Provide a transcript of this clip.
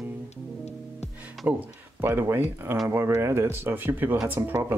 Oh, by the way, while we're at it, a few people had some problems.